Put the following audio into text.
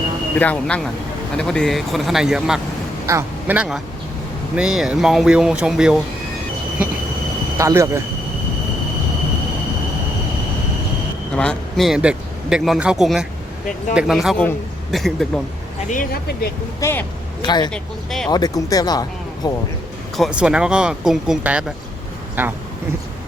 บิดาผมนั่งก่อนอันนี้พอดีคนข้างในเยอะมาก อ้าว ไม่นั่งเหรอ นี่มองวิวชมวิว ตาเลือกเลยใช่ไหมนี่เด็กเด็กนนท์เข้ากรุงนะ เด็กนนท์เข้ากรุง เด็กเด็กนนท์ อันนี้ครับเป็นเด็กกรุงเทพ ใคร นี่เป็นเด็กกรุงเทพ อ๋อเด็กกรุงเทพแล้วเหรอโอ้โหส่วนนั้นก็กรุงแต๊ดอะอ้าว